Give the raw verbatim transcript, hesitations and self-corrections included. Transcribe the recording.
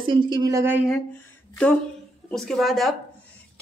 Inch की भी लगाई है। तो उसके बाद आप।